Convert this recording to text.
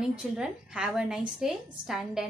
Morning children, have a nice day. Stand and